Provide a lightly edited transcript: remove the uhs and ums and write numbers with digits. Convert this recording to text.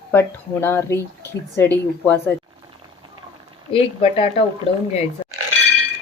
पट होणारी खिचडी उपवासाची. एक बटाटा उकडवून घ्यायचा.